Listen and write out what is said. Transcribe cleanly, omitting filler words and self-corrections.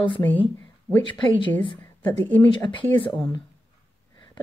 Tells me which pages that the image appears on. But